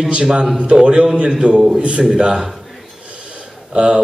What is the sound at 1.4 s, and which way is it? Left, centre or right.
Speech, right.